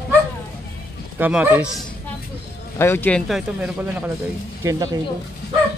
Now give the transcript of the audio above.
Kamatis. Ay, 80. Ito, meron pala nakalagay. 80 kilo.